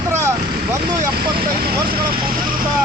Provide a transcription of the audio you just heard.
ಬಂದು 75 ವರ್ಷಗಳ ಮುಗಿದ್ರು ಸಹ.